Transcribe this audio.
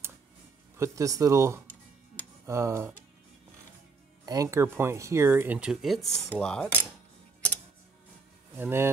Put this little anchor point here into its slot, and then